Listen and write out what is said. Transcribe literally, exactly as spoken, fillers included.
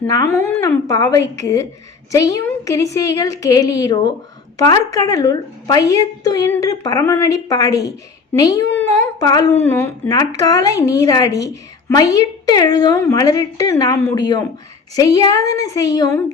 நாமும் நம் பாவைக்கு செய்யும் கிரிசைகள் கேளீரோ. பாற்கடலுள் பையத்துயின்று பரமனடி பாடி நெய்யுண்ணோம் பாலுண்ணோம் நாட்காலை நீராடி மையிட்டு எழுதோம் மலரிட்டு நாம் முடியோம் செய்யாதன செய்யோம்.